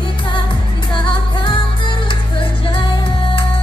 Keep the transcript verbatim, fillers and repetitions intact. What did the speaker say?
Kita, kita akan terus berjaya.